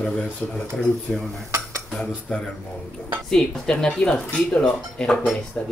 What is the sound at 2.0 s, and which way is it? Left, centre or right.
Speech, centre.